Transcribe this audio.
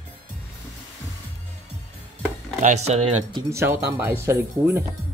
Đây, series là 9687, series cuối này.